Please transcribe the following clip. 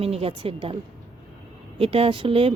গাছের ডাল। এটা আসলে।